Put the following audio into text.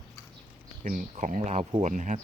เป็นของลาวพวนนะฮะ